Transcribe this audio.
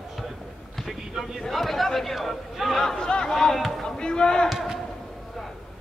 Dawaj, dawaj, Gero! Piłę!